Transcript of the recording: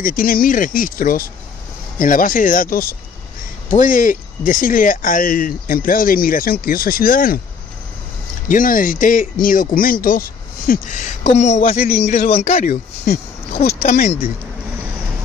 Que tiene mis registros en la base de datos puede decirle al empleado de inmigración que yo soy ciudadano. Yo no necesité ni documentos. ¿Cómo va a ser el ingreso bancario? Justamente.